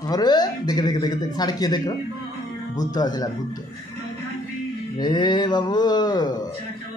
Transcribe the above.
ଆରେ ଦେଖ ଦେଖ ଦେଖ ଦେଖ, ସାଡ଼େ କିଏ ଦେଖ, ଭୂତ ଆସିଲା, ଭୂତ ରେ ବାବୁ।